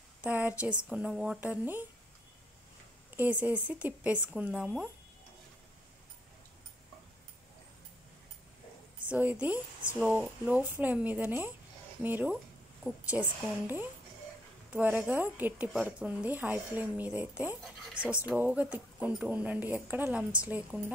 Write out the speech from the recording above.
తయారు చేసుకున్న వాటర్ని వేసేసి తిప్పేసుకుందాము. సో ఇది లో ఫ్లేమ్ మీదనే మీరు కుక్ చేసుకోండి, త్వరగా గట్టి పడుతుంది హై ఫ్లేమ్ మీద అయితే. సో స్లోగా తిప్పుకుంటూ ఉండండి, ఎక్కడ లంప్స్ లేకుండా.